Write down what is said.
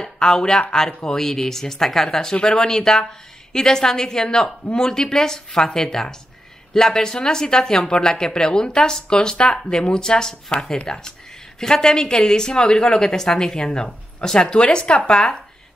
Aura Arcoiris. Y esta carta es súper bonita y te están diciendo múltiples facetas. La persona o situación por la que preguntas consta de muchas facetas. Fíjate, mi queridísimo Virgo, lo que te están diciendo. O sea, tú eres capaz